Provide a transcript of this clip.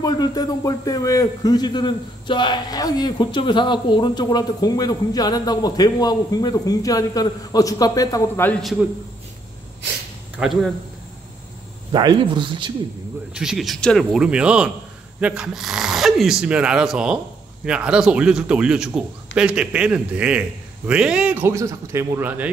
떼돈 벌 때 왜 그지들은 저기 고점에 사갖고 오른쪽으로 할 때 공매도 공지 안 한다고 막 데모하고 공매도 공지하니까는 주가 뺐다고 또 난리치고 아주 그냥 난리 부르스를 치고 있는 거예요. 주식의 주자를 모르면 그냥 가만히 있으면 알아서 그냥 알아서 올려줄 때 올려주고 뺄 때 빼는데 왜 거기서 자꾸 데모를 하냐.